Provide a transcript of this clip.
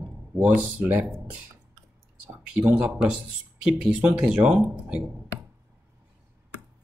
Was left. 자, be동사 플러스 pp 수동태죠. 아이고.